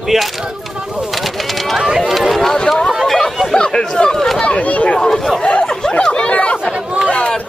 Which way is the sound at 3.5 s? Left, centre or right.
Centre.